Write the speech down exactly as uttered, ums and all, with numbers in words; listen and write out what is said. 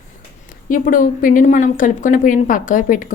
ఇప్పుడు పిండిని మనం కలుపుకున్న పిండిని పక్కకు పెట్టుకుని.